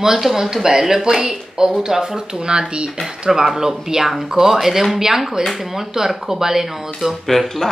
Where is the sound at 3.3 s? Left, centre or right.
Centre.